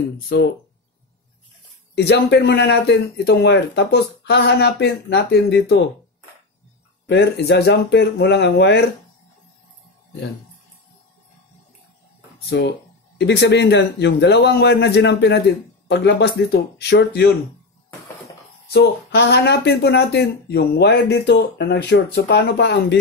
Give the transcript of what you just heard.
So, i-jumper muna natin itong wire. Tapos, hahanapin natin dito. Per, i-jumper mo lang ang wire. Yan. So, ibig sabihin din, yung dalawang wire na jinumper natin, paglabas dito, short yun. So, hahanapin po natin yung wire dito na nag-short. So, paano pa ang